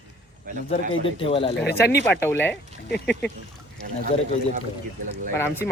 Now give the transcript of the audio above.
नजर कैदेत ठेवायला आले. घरच्यांनी पाठवलंय. नजर कैदेत ठेवायला. पण आमची.